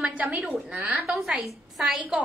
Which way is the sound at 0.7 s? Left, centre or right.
Centre.